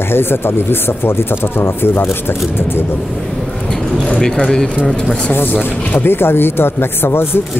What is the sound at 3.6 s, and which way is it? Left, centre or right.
Bird, centre.